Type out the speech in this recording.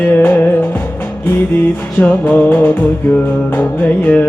Gidip cananı görmeye.